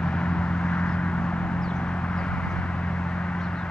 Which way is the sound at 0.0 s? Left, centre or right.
Left.